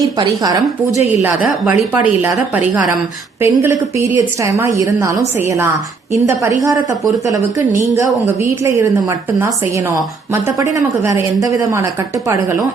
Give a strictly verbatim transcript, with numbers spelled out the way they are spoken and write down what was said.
பரிகாரம் பூஜை இல்லாத, வழிபாடு இல்லாத பரிகாரம். பெண்களுக்கு பீரியட்ஸ் டைமா இருந்தாலும் செய்யலாம். இந்த பரிகாரத்தை பொறுத்தளவுக்கு நீங்க உங்க வீட்ல இருந்து மட்டும்தான் செய்யணும். மத்தபடி நமக்கு வேற எந்த விதமான கட்டுப்பாடுகளும்.